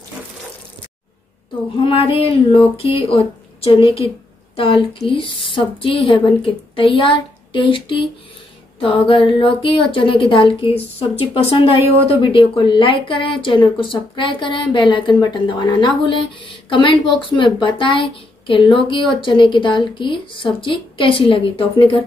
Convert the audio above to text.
तो हमारे लौकी और चने की दाल की सब्जी है बनके तैयार, टेस्टी। तो अगर लौकी और चने की दाल की सब्जी पसंद आई हो तो वीडियो को लाइक करें, चैनल को सब्सक्राइब करें, bell icon button दबाना ना भूलें। कमेंट बॉक्स में बताएं कि लौकी और चने की दाल की सब्जी कैसी लगी। तो अपने घर।